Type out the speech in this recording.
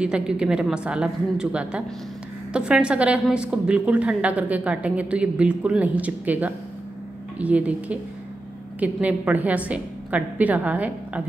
था क्योंकि मेरा मसाला भुन चुका था। तो फ्रेंड्स अगर हम इसको बिल्कुल ठंडा करके काटेंगे तो ये बिल्कुल नहीं चिपकेगा। ये देखिए कितने बढ़िया से कट भी रहा है। अभी।